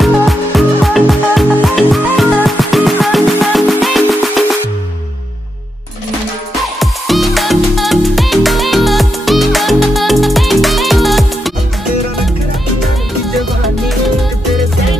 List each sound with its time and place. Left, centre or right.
0.0 s music: centre
6.8 s music: centre